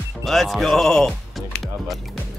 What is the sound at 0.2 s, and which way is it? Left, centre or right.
Speech, centre.